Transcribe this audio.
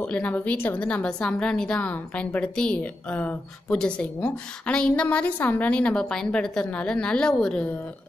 இல்லை நம்ம வீட்டில் வந்து நம்ம சாம்பிராணி தான் பயன்படுத்தி பூஜை செய்வோம். ஆனால் இந்த மாதிரி சாம்பிராணி நம்ம பயன்படுத்துறதுனால நல்ல ஒரு